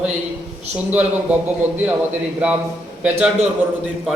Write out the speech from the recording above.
এই সুন্দর এবং ভব্য মন্দির আমাদের এই গ্রাম পেচারডোর মনু নদীর।